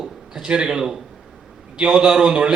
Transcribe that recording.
ಕಚೇರಿಗಳು, ಯಾವ್ದಾದ್ರು ಒಂದು ಒಳ್ಳೆ.